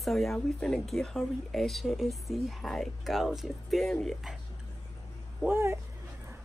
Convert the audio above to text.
So y'all, we finna get her reaction and see how it goes. You feel me? What?